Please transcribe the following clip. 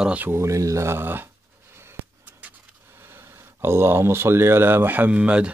رسول الله. اللهم صل على محمد.